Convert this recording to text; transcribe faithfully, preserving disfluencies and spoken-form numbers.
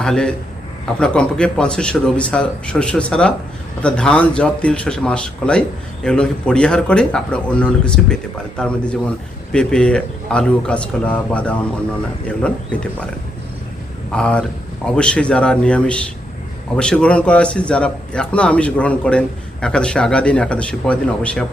তাহলে আপনার কমপক্ষে পঞ্চাশশো রবি শস্য ছাড়া, অর্থাৎ ধান, যব, তিল, শস্য, মাসকলাই এগুলোকে পরিহার করে আপনারা অন্য অন্য কিছু পেতে পারেন। তার মধ্যে যেমন পেঁপে, আলু, কাঁচকলা, বাদাম, অন্য অন্য এগুলো পেতে পারেন। আর অবশ্যই যারা নিরামিষ অবশ্যই গ্রহণ করা উচিত। যারা এখনও আমিষ গ্রহণ করেন, একাদশী আগা দিন, একাদশী পরের দিন অবশ্যই।